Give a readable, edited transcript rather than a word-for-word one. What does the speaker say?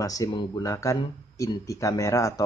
Masih menggunakan inti kamera atau.